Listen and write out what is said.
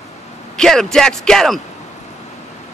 Get him, Dex, get him!